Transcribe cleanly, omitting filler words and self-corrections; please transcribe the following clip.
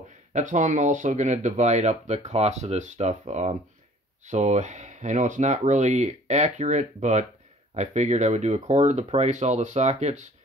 That's how I'm also going to divide up the cost of this stuff. So I know it's not really accurate, but I figured I would do a quarter of the price all the sockets.